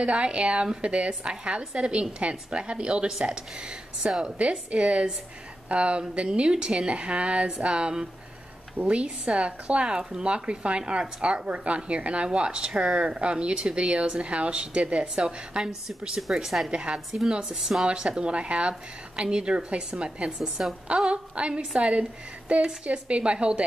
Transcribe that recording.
I am for this. I have a set of Inktense, but I have the older set. So this is the new tin that has Lisa Clow from Lachri Fine Arts artwork on here, and I watched her YouTube videos and how she did this. So I'm super, super excited to have this. Even though it's a smaller set than what I have, I need to replace some of my pencils. So, oh, I'm excited. This just made my whole day.